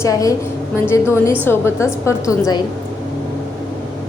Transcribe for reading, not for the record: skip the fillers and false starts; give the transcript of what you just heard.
आहे, म्हणजे दोन्ही सोबतच परतून जाईल.